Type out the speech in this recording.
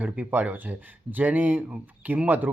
ઝડપી પાડ્યો છે, જેની કિંમત.